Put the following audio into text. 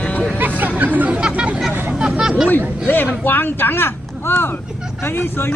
อุ้ยเล่มันกว้างจังอะ เออแค่นี้สวย.